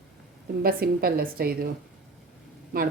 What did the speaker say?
ತುಂಬ ಸಿಂಪಲ್ ಅಷ್ಟೇ ಇದು.